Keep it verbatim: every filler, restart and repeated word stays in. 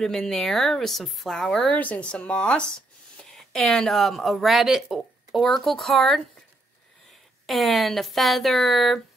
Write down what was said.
Him in there with some flowers and some moss, and um, a rabbit oracle card, and a feather.